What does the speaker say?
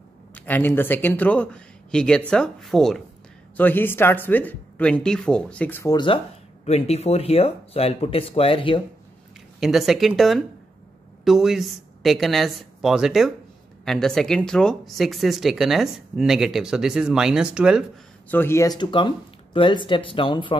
And in the second throw, he gets a 4. So he starts with 24. 6 fours are 24 here. So I'll put a square here. In the second turn, 2 is taken as positive, and the second throw, 6 is taken as negative. So this is minus 12. So he has to come 12 steps down from